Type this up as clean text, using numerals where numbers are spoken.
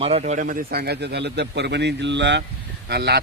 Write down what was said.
मराठवाड्यामध्ये सांगायचं झालं तर परभणी जिल्हा,